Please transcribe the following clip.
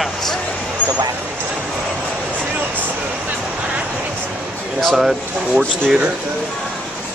Inside Ford's Theater.